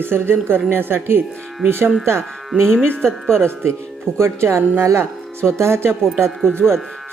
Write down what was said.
विसर्जन करण्यासाठी विषमता नेहमीच तत्पर असते. फुकटच्या अन्नाला स्वतःच्या पोटात कुजवत.